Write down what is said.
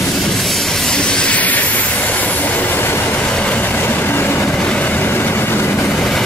(no speech)